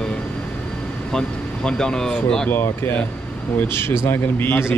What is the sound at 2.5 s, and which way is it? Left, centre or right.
Speech, left.